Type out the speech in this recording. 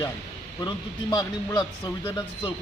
आहे, परंतु ती मागणी मुळात संविधानाचं चौकट.